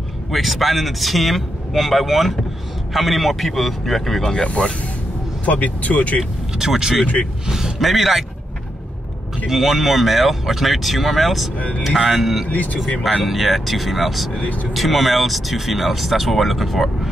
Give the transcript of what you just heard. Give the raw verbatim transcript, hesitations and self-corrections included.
We're expanding the team one by one. How many more people do you reckon we're gonna get, bud? Probably two or three. Two or three. Two or three. Maybe like one more male, or maybe two more males. At least, and at least two females. And yeah, two females. At least two, two more males, two females. That's what we're looking for.